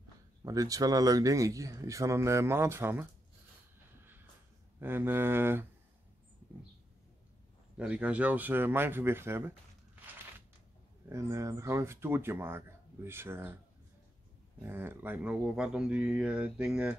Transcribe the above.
Maar dit is wel een leuk dingetje. Die is van een maat van me. En ja, die kan zelfs mijn gewicht hebben. En dan gaan we even een toertje maken. Dus lijkt me nog wel wat om die dingen.